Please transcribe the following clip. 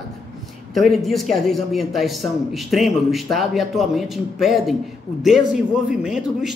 Então ele diz que as leis ambientais são extremas no Estado e atualmente impedem o desenvolvimento do